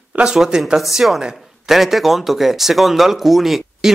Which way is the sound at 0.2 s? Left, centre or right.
Centre.